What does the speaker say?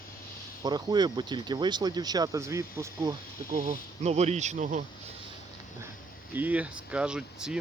Порахую, бо тільки вийшли дівчата з відпуску такого новорічного. І скажуть ціни.